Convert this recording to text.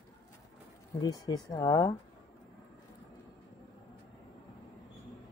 This is a